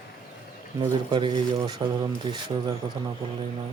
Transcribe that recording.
নদীর পাড়ে এই যে অসাধারণ দৃশ্য, যার কথা না বললেই নয়।